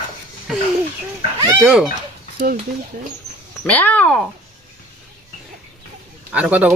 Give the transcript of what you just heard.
একটু। ম্যাও। আর কত?